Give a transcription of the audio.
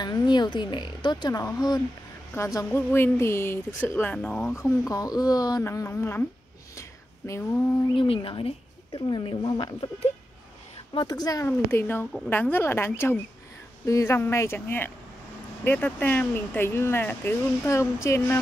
Nắng nhiều thì lại tốt cho nó hơn. Còn dòng Goodwin thì thực sự là nó không có ưa nắng nóng lắm. Nếu như mình nói đấy, tức là nếu mà bạn vẫn thích, mà thực ra là mình thấy nó cũng đáng, rất là đáng trồng. Vì dòng này chẳng hạn, Dentata, mình thấy là cái hương thơm trên.